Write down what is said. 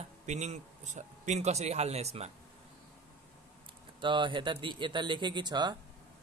Pin कसरी हाल्ने यसमा। त यता लेखेकी छ।